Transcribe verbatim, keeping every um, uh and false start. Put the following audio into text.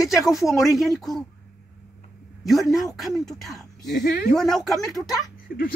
Ichako fuong'ori ing'e ni koro you are now coming to terms. You are now coming to terms.